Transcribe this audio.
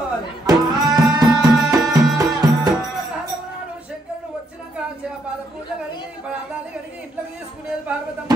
శంకరుడు వచ్చినాక పాద పూజ కడిగి పాదాలు కడిగి ఇంట్లో తీసుకునేది పార్వతమ్మ.